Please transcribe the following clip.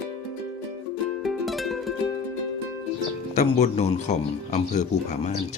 ตำบลโนนค่อม อำเภอภูผาม่าน